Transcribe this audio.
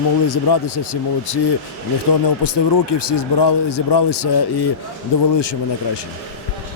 Могли зібратися, всі молодці, ніхто не опустив руки, всі зібралися і довели, що ми найкращі.